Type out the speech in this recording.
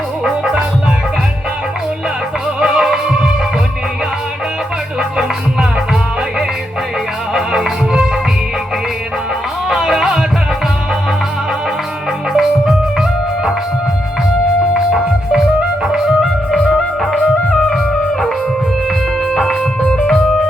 దూతల గళములతో కొనియాడబడుతున్న నా యేసయ్యా, నీకే నారాధన.